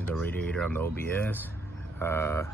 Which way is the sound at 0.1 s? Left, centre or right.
Centre.